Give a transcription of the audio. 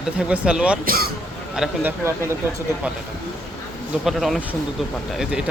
এটা থাকবে সালোয়ার। আর এখন দেখাবো আপনাদেরকে হচ্ছে দোপাট্টাটা। দোপাট্টাটা অনেক সুন্দর দোপাট্টা। এই যে এটা।